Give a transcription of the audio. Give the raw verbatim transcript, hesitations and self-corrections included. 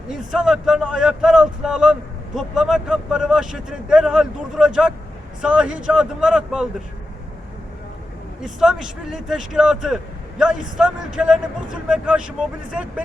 İnsan haklarını ayaklar altına alan toplama kampları vahşetini derhal durduracak sahici adımlar atmalıdır. İslam İşbirliği Teşkilatı ya İslam ülkelerini bu zulme karşı mobilize etmeli.